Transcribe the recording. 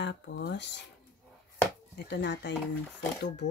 Tapos, ito na yung photo book.